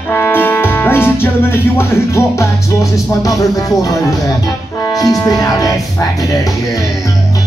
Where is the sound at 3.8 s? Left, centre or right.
Left.